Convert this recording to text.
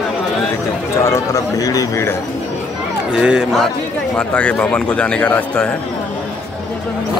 देखिए चारों तरफ भीड़ ही भीड़ है। ये माता के भवन को जाने का रास्ता है।